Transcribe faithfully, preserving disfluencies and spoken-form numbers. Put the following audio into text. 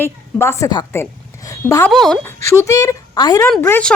বাসে থাকতেন। ভাবুন, সুতির আয়রন ব্রিজ।